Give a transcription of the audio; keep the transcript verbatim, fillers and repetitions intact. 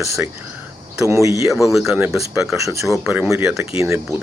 Часи. Тому є велика небезпека, що цього перемир'я таки й не буде.